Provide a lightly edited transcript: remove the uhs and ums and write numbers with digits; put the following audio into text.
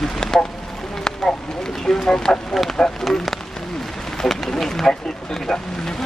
国民の民衆の立場に立つ組織に変えていくべきだ。